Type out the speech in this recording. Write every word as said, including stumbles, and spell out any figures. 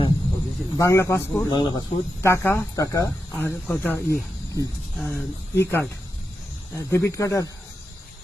Bangla passport, Bangla passport, টাকা, টাকা, আর কটা ইয়ে ই card, debit card আর।